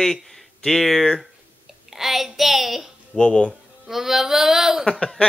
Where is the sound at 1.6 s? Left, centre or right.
Centre.